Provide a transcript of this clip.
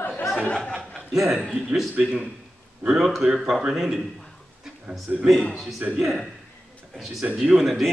She said, yeah, you're speaking real clear, proper Hindi. I said, me? She said, yeah. And she said, you and the dean.